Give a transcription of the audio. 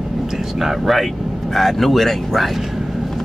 That's not right. I knew it ain't right.